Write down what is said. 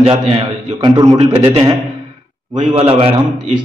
जाते हैं, जो कंट्रोल मॉड्यूल पे देते हैं, वही वाला वायर हम इस